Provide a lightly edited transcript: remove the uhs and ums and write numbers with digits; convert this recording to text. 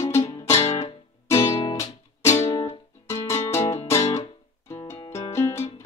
(no speech)